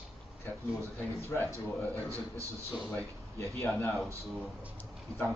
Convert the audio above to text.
Kept low as a kind of threat, or as a sort of like, you're here now, so be thankful.